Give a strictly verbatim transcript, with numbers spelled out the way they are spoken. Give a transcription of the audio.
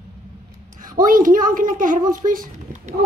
Oh, Ian, can you unconnect the headphones, please?